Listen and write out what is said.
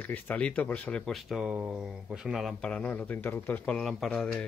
Cristalito, por eso le he puesto pues una lámpara, ¿no? El otro interruptor es para la lámpara de